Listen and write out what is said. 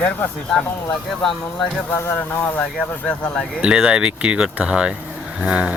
Carton লাগে, বান্ধন লাগে, বাজারে নেওয়া লাগে, আবার বেচা লাগে। লেদায় বিক্রি করতে হয়। হ্যাঁ।